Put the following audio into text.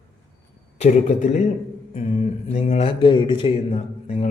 ചുരുക്കത്തിൽ നിങ്ങളെ ഗൈഡ് ചെയ്യുന്ന, നിങ്ങൾ.